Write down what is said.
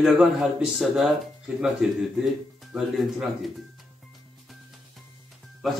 Beyləqan hərbi hissədə xidmət edirdi və leytenant idi.